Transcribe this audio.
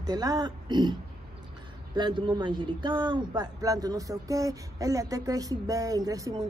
Hortelã, planto meu manjericão, planto não sei o quê, ele até cresce bem, cresce muito.